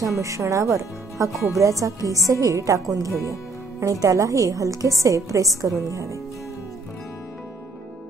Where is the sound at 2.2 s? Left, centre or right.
Right.